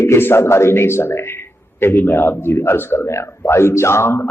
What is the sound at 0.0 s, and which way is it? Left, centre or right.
A man's voice, left.